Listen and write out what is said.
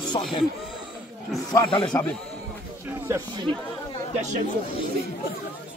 Sors d'elle. Tu vas dans les abîmes. C'est fini. Tes chaînes sont brisées.